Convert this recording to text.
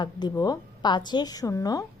দিব 5-এর 0।